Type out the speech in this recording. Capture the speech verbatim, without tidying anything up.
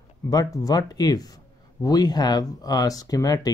But what if we have a schematic?